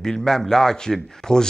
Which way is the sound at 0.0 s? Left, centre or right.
Centre.